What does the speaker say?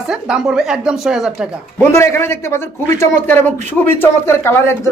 আছে, দাম পড়বে একদম 6000 টাকা। বন্ধুরা এখানে দেখতে পাচ্ছেন খুবই চমৎকার এবং খুবই চমৎকার কালার এক।